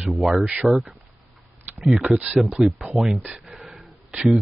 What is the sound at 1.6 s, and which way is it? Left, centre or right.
Speech, right.